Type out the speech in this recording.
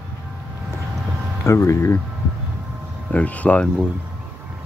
Over here, there's a sliding board.